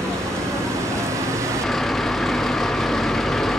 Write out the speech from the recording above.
(no speech)